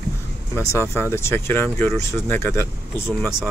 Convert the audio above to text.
Məsafəni də çəkirəm, görürsüz nə qədər uzun məsafə.